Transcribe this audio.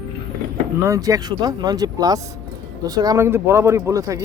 9 ইঞ্চি 1 সুতা, 9 ইঞ্চি প্লাস। দর্শক, আমরা কিন্তু বরাবরই বলে থাকি।